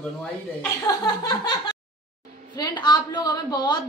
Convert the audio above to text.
बनवा ही रहे। फ्रेंड आप लोग हमें बहुत।